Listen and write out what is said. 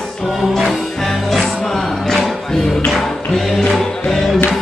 Song and a smile fill my day every.